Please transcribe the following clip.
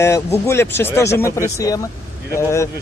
W ogóle przez to, że my pracujemy. Ile było podwyżka?